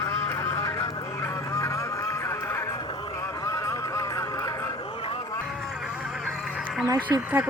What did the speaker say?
আমার শিব ঠাকুর।